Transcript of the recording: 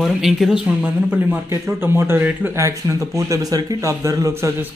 ఇంక ఈరోజు మనం మదనపల్లి మార్కెట్లో టమోటా రేట్లు యాక్షన్ అంత పూర్తి అయ్యేసరికి టాప్ ధరలు ఒకసారి.